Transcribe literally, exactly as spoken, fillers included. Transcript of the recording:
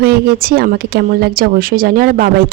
হয়ে গেছি। আমাকে কেমন লাগছে অবশ্যই জানি। আর বাবাই।